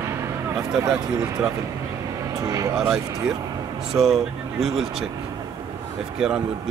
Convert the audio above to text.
After that, he will travel to arrive here. So we will check if Kieran will be.